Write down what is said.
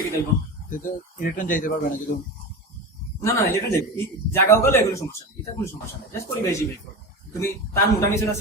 কি যাইব? তো ইলেকট্রন যাইতে পারবে না যদি। না না, ইলেকট্রন যাইবে, এই জায়গাও গেলে এগুলো সমস্যা নেই, এটা কোনো সমস্যা নেই, জাস্ট পরিবাহী হিসেবে করবে। তুমি তার মোটা নিচে।